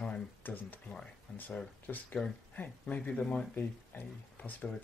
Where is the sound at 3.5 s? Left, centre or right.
Left.